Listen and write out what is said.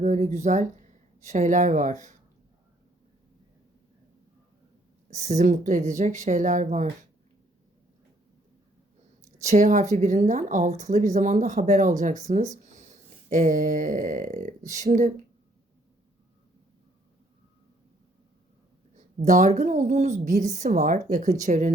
Böyle güzel şeyler var. Sizi mutlu edecek şeyler var. Ç harfi birinden altılı bir zamanda haber alacaksınız. Şimdi dargın olduğunuz birisi var yakın çevrenizde.